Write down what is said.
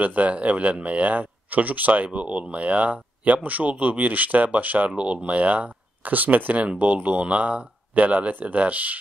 Sürede evlenmeye, çocuk sahibi olmaya, yapmış olduğu bir işte başarılı olmaya, kısmetinin bolluğuna delalet eder.